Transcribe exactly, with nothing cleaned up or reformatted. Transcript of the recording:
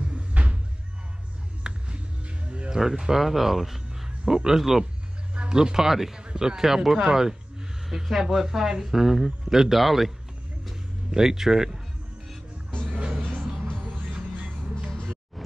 thirty-five dollars. Oh, there's a little, little potty, little cowboy potty. The cowboy potty. Mm-hmm. There's Dolly. Eight track.